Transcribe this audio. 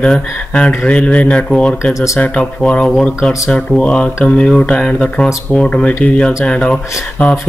And railway network is set up for workers to commute and the transport materials and.